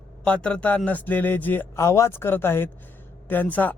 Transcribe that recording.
पात्रता नसलेले जे आवाज करत आहेत त्यांचा.